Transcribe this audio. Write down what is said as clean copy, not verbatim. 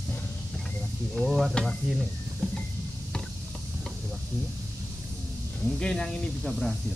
Ada lagi. Oh, ada lagi nih. Ada lagi. Mungkin yang ini bisa berhasil.